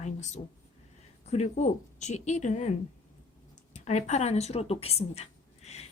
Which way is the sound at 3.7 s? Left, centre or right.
Left.